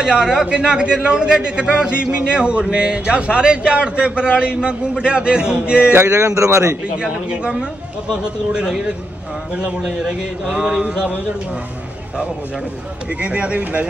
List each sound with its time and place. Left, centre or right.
0.0 s a man's voice: centre
5.9 s speech: right
7.0 s a man's voice: centre
13.2 s a man's voice: right